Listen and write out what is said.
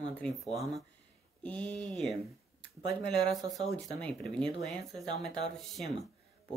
Manter em forma e pode melhorar sua saúde também, prevenir doenças e aumentar a autoestima.